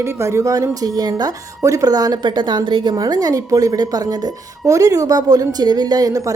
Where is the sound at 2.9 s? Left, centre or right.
Right.